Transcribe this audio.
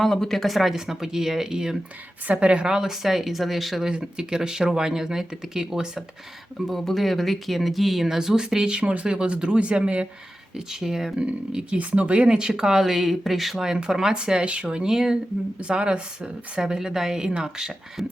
Мала бути якась радісна подія, і все перегралося, і залишилось тільки розчарування, знаєте, такий осад. Бо були великі надії на зустріч, можливо, з друзями, чи якісь новини чекали, і прийшла інформація, що ні, зараз все виглядає інакше.